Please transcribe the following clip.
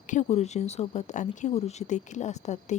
मुख्य गुरुजींसोबत आणखी गुरुजी देखील असतात. ते.